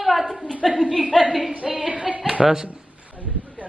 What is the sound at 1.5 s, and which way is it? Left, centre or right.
Speech, right.